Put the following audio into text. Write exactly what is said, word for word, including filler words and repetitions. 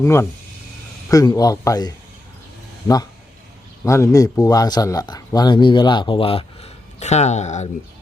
ำนวน พึ่งออกไป เนาะ ว่ามีปูวางสั่นละว่าให้มีเวลาเพราะว่า ค่า